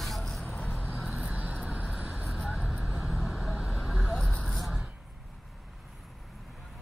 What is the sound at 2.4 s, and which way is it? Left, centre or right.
Vehicle, centre.